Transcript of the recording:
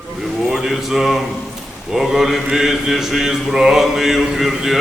Приводится Боголюбезнейший избранный и утвердяй.